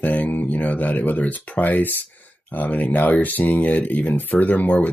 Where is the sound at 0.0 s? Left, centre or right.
Left.